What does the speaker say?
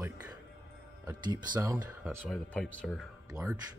Like a deep sound. That's why the pipes are large.